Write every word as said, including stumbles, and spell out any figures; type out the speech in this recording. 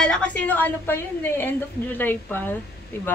Ala kasi no ano pa yun eh, end of July pa, diba?